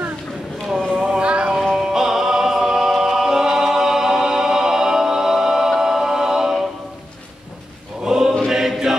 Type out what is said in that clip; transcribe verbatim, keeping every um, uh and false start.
Old MacDonald.